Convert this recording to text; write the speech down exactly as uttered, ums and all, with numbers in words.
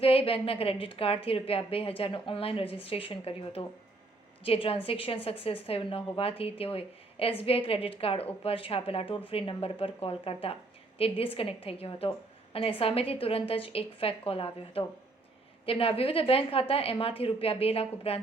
બેંકના ક્રેડિટ કાર્ડથી રૂપિયા બે હજારનું ઓનલાઈન રજિસ્ટ્રેશન કર્યું હતું, જે ટ્રાન્ઝેક્શન સક્સેસ થયું ન હોવાથી તેઓએ SBI credit card ઉપર છાપેલા toll free number પર કોલ કરતા તે ડિસ્કનેક્ટ થઈ ગયો હતો અને સામેથી તુરંત જ એક ફેક કોલ આવ્યો હતો. તેમના વિવિધ બેંક ખાતા એમાંથી રૂપિયા બે લાખ ઉપરાંત.